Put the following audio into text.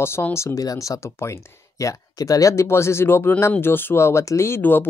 091 poin. Ya, kita lihat di posisi 26 Joshua Whatley,